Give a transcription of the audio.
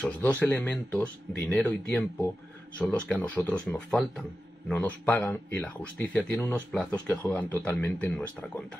Esos dos elementos, dinero y tiempo, son los que a nosotros nos faltan, no nos pagan y la justicia tiene unos plazos que juegan totalmente en nuestra contra.